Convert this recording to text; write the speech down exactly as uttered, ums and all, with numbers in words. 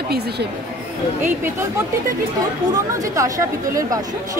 Piece হিসেবে। এই পেতলপট্টিতে কিন্তু পুরনো যে কাঁসা পিতলের বাসন।